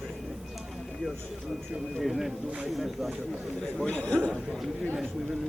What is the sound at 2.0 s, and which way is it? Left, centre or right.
Speech, centre.